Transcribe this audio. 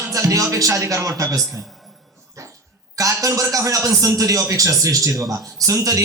देवापेक्षा अधिकार मोठा कस काय? काकण बरं का होईना, आपण संत देवापेक्षा श्रेष्ठ आहेत बाबा. संत.